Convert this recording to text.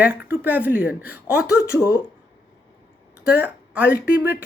Back to pavilion. অথচ তারা ultimately.